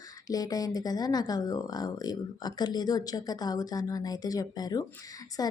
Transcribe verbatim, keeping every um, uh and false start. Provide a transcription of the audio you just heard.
Late అయింది కదా, నాకు అక్కర్లేదు, వచ్చాక తాగుతాను అని అయితే చెప్పారు. సరే.